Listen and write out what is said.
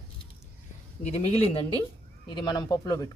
ఇది మిగిలిందండి, ఇది మనం పప్పులో పెట్టుకుందాం.